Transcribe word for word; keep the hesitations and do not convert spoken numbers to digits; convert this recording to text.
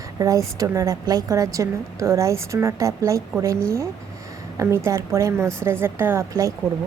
Rice toner apply করার জন্য। তো রাইস টোনারটা অ্যাপ্লাই করে নিয়ে আমি তারপরে ময়শ্চারাইজারটা অ্যাপ্লাই করব।